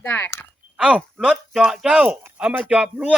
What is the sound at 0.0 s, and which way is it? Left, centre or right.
Speech, left.